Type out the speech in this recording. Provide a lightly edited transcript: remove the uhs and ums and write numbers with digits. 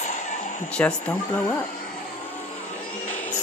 Just don't blow up.